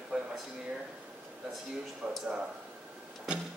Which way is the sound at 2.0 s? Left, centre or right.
Centre.